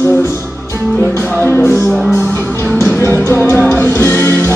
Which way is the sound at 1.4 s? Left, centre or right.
Left.